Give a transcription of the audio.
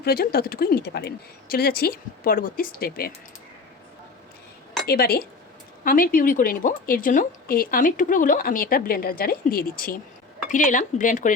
প্রয়োজন ততটুকুই নিতে পারেন। চলে যাচ্ছি পরবর্তী স্টেপে। এবারে আমের পিউরি করে নেব। এর জন্য এই আমের টুকরোগুলো আমি একটা ব্লেন্ডার জারে দিয়ে দিচ্ছি। ফিরে এলাম ব্লেন্ড করে।